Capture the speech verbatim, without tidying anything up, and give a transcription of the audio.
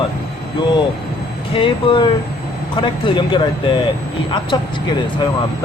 요 케이블 커넥트 연결할 때 이 압착 집게를 사용합니다.